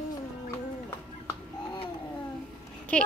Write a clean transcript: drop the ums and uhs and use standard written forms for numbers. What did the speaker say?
Okay.